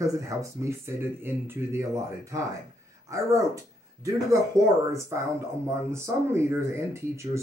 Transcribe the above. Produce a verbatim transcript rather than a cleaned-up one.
It helps me fit it into the allotted time. I wrote, due to the horrors found among some leaders and teachers